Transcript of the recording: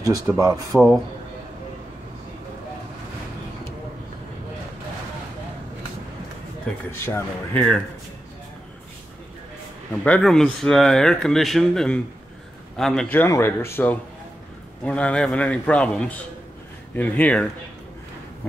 Just about full. Take a shot over here. Our bedroom is air conditioned and on the generator, so we're not having any problems in here.